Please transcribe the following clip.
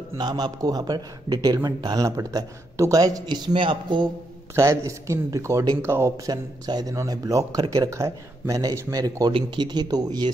नाम आपको वहाँ पर डिटेल में डालना पड़ता है। तो गाइज इसमें आपको शायद स्क्रीन रिकॉर्डिंग का ऑप्शन शायद इन्होंने ब्लॉक करके रखा है। मैंने इसमें रिकॉर्डिंग की थी तो ये।